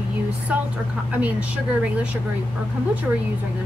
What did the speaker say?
use salt or, I mean sugar, regular sugar or kombucha, or you use regular